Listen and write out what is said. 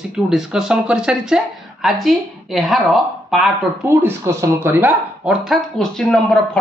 MCQ discussion କରିସାରିଛେ। ଆଜି ଏହାର part 2 discussion କରିବା, ଅର୍ଥାତ୍ କୋଶ୍ଚିନ୍ ନମ୍ବର।